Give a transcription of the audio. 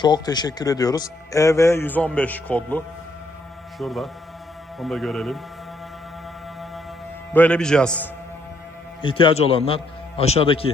Çok teşekkür ediyoruz. EV115 kodlu. Şurada. Onu da görelim. Böyle bir cihaz. İhtiyacı olanlar aşağıdaki